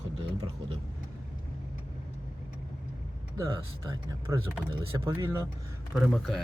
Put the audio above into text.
Проходив. Достатньо. Призупинилися повільно. Перемикаємо.